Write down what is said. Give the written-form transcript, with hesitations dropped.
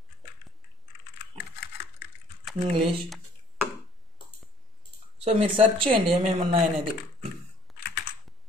English. So మీరు search చేయండి ఏమేమి ఉన్నాయనేది.